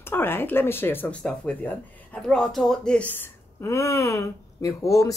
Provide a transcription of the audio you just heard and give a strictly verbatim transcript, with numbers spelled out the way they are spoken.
All right, let me share some stuff with you. I brought out this, mmm, my home.